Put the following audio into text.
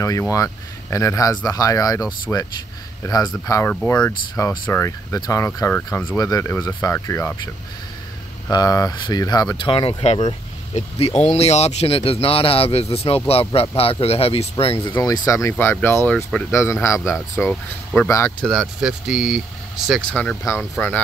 You want, and it has the high idle switch. It has the power boards. Oh, sorry, the tonneau cover comes with it. It was a factory option. So you'd have a tonneau cover. The only option it does not have is the snowplow prep pack or the heavy springs. It's only $75, but it doesn't have that. So we're back to that 5,600 pound front.